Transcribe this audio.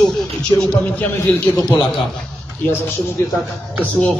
Gdzie upamiętniamy wielkiego Polaka. I ja zawsze mówię tak te słowa.